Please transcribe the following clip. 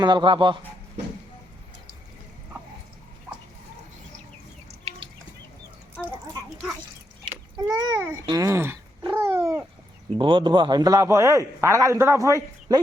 రాపో. బోద్దు పో, ఇంట్లో పో. ఏయ్, అడగాలి, ఇంట్లో పోయి. లే.